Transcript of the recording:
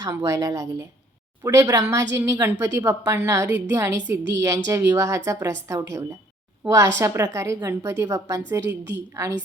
थांबवायला लागल्या. पुढे ब्रह्माजींनी गणपती बाप्पांना रिद्धी आणि सिद्धी यांच्या विवाहाचा प्रस्ताव ठेवला व अशा प्रकारे गणपती बाप्पांचं रिद्धी आणि